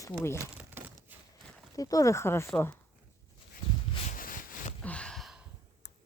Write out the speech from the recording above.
Ти тоже хорошо.